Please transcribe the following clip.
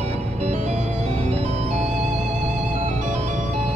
(no speech)